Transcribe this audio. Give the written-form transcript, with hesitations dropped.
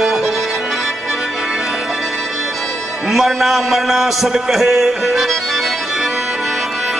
मरना मरना सब कहे।